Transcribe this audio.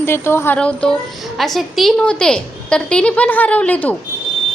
देतो, हरवतो. असे तीन होते, तर तिन्ही पण हरवले तू.